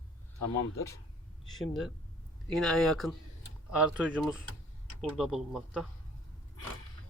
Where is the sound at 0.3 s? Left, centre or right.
Left.